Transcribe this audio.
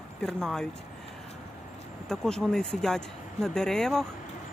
Пірнають. Також вони сидять на деревах.